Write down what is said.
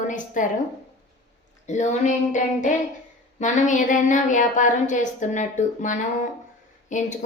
ఇస్తారు. లోన్ ఏంటంటే మనం ఏదైనా వ్యాపారం చేస్తున్నట్టు మనం ఎంచుకు.